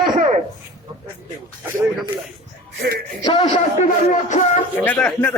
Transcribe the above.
সেই শাস্তি দাবি হচ্ছে।